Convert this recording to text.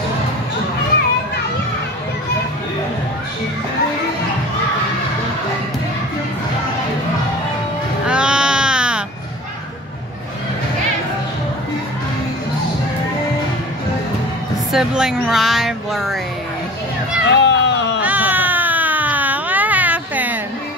Ah. Sibling rivalry. Oh. Ah, what happened?